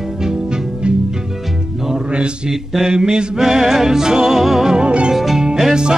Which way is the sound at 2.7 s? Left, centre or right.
Right.